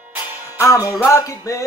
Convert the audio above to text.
I'm a rocket man.